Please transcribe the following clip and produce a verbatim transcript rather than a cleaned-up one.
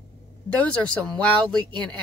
Those are some wildly inaccurate.